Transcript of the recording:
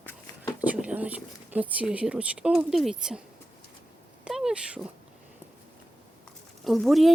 Хочу глянути на ці огірочки. О, дивіться. Та ви що? В бур'яні.